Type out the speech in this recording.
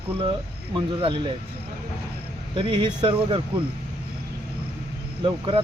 घरकुल मंजूर झालेले आहेत, तरी ही सर्व घरकुल लवकरात.